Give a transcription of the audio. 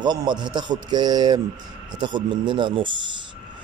مغمض هتاخد كام؟ هتاخد مننا نص.